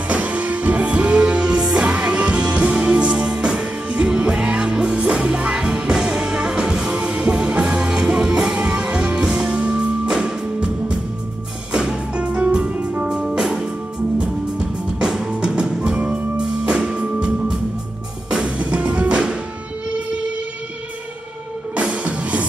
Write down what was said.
You're through the signpost. You will put your life now. Won't go there again.